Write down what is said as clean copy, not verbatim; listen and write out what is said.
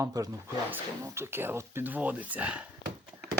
Бамперну краску, ну таке от підводиться.